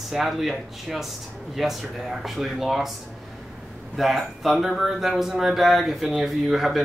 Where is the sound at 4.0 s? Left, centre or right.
Centre.